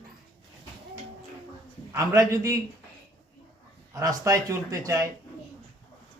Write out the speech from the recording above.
আমরা যদি রাস্তায় চলতে চাই।